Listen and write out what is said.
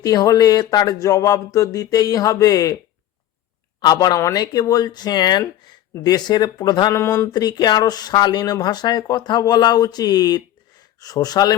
হলে তার জবাব তো দিতেই হবে। আবার অনেকে বলছেন দেশের প্রধানমন্ত্রীকে আরও শালীন ভাষায় কথা বলা উচিত। সোশ্যাল।